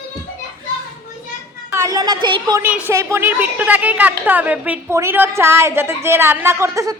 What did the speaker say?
পারলো না যেই পনির, সেই পনির বিট্টুদাকেই কাটতে হবে। পনিরও চায় যাতে যে রান্না করতেছে।